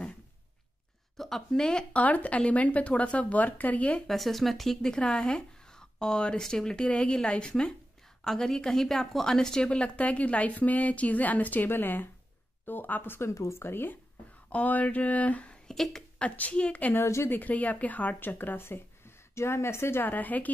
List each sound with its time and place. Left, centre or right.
1.1 s speech: centre
2.0 s a woman's voice: left
4.1 s a woman's voice: centre; by 13.2 s left
13.2 s a woman's voice: left
13.6 s speech: left
14.5 s speech: left
15.7 s speech: centre
16.2 s a woman's voice: left
18.6 s a woman's voice: left